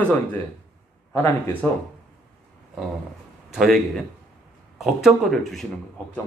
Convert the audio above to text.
그래서 이제 하나님께서 저에게 걱정거리를 주시는 거예요.